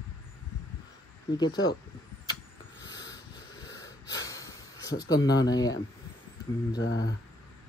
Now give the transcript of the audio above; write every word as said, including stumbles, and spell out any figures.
You get up. So it's gone nine A M and uh,